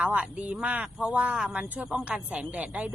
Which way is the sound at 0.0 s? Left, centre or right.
Centre.